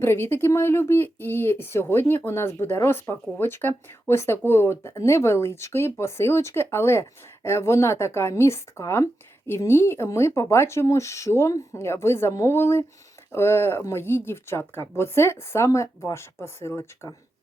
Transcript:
Привітики, мої любі! І сьогодні у нас буде розпаковочка ось такої от невеличкої посилочки, але вона така містка, і в ній ми побачимо, що ви замовили, мої дівчатка, бо це саме ваша посилочка.